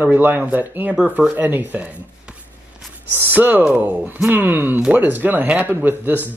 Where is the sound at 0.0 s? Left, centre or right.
Right.